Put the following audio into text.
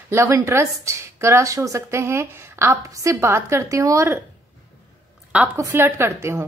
Love interest, crush हो सकते हैं, आपसे बात करते हो और आपको फ्लर्ट करते हो।